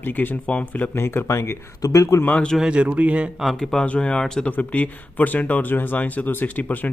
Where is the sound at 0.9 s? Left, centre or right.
Left.